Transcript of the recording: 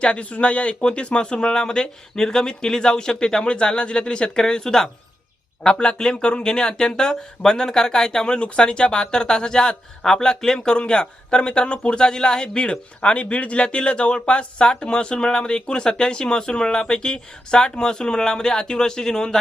अधिसूचना या 29 महसूल मंडळामध्ये निर्गमित केली जाऊ शकते. त्यामुळे जालना जिल्ह्यातील शेतकऱ्यांनी सुद्धा आपला क्लेम करून घेणे अत्यंत बंधनकारक आहे. त्यामुळे नुकसानीच्या 72 तासाच्या आत आपला क्लेम करून घ्या. तर मित्रांनो, पुढचा जिल्हा आहे बीड आणि बीड जिल्ह्यातील जवळपास 60 महसूल मंडळामध्ये, एकूण 87 महसूल मंडळापैकी 60 महसूल मंडळामध्ये अतिवृष्टीची नोंद.